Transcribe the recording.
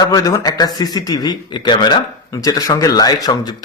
তারপরে দেখুন একটা সিসিটিভি ক্যামেরা, যেটার সঙ্গে লাইট সংযুক্ত।